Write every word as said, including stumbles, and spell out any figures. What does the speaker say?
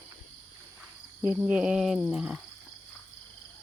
เย็นๆนะคะ